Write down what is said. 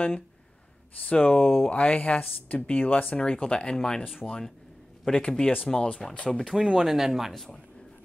So I has to be less than or equal to n minus 1, but it could be as small as 1. So between 1 and n minus 1.